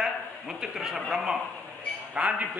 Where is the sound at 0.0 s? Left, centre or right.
Centre.